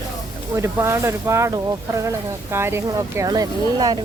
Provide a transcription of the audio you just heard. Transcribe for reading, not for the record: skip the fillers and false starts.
ഒരുപാട് ഒരുപാട് ഓഫറുകളും കാര്യങ്ങളൊക്കെയാണ്. എല്ലാവരും.